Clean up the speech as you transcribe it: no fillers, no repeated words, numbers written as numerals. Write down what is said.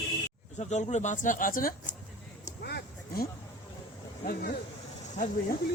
সব জলগুলো মাছ না আছে না? থাকবে, হ্যাঁ?